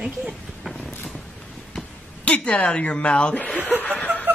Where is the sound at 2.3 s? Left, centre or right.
Left.